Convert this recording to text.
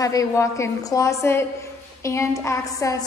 Have a walk-in closet and access.